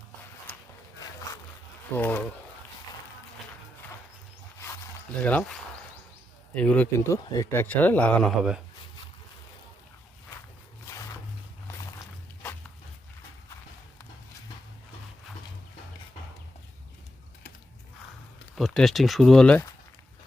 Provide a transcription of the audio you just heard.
তো দেখে নাও, এগুলো কিন্তু এই ট্র্যাকচারে লাগানো হবে। তো টেস্টিং শুরু হলে।